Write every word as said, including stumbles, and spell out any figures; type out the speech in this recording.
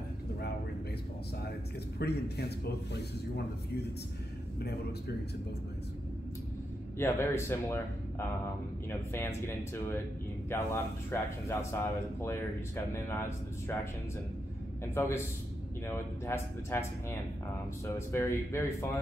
To the rivalry and the baseball side. It's, it's pretty intense both places. You're one of the few that's been able to experience it both ways. Yeah, very similar. Um, you know, the fans get into it. You've got a lot of distractions outside as a player. You just gotta minimize the distractions and, and focus, you know, the task, the task at hand. Um, so it's very, very fun.